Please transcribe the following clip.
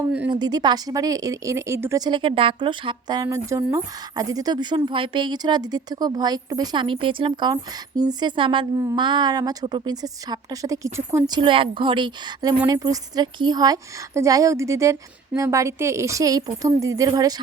দিদি পাশের বাড়ির এই দুটো ছেলেকে ডাকলো সাপ তাড়ানোর জন্য। আর দিদি তো ভীষণ ভয় পেয়ে গেছিলো, আর দিদির থেকেও ভয় একটু বেশি আমি পেয়েছিলাম, কারণ প্রিন্সেস আমার মা আর আমার ছোটো প্রিন্সেস সাপটার সাথে কিছুক্ষণ ছিল এক ঘরেই, তাহলে মনের পরিস্থিতিটা কী হয়। তো যাই হোক, দিদিদের বাড়িতে এসে এই প্রথম দিদিদের ঘরে।